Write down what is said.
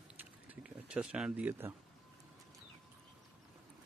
ठीक है, अच्छा स्टैंड दिया था।